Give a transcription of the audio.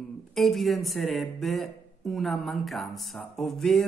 evidenzierebbe una mancanza, ovvero